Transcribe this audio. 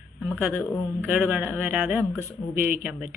നമുക്കത് കേട് വരാതെ നമുക്ക് ഉപയോഗിക്കാൻ പറ്റും.